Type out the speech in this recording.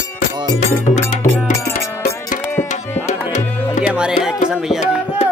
और ये हमारे हैं किशन भैया जी।